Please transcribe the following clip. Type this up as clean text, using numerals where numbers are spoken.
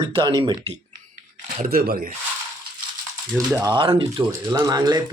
முல்தானி மட்டி. அடுத்தது பாருங்கள், இது வந்து ஆரஞ்சு தோல். இதெல்லாம் நாங்களே.